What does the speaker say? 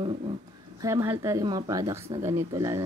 Kaya mahal talaga yung mga products na ganito, lalo.